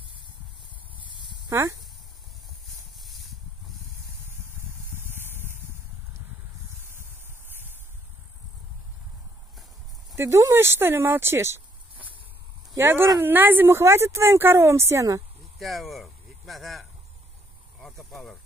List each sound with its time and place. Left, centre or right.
1.5 s speech: right
3.0 s a sound: centre
4.9 s spray: right
10.1 s speech: right
12.7 s speech: right
15.6 s speech: centre
17.7 s snake: centre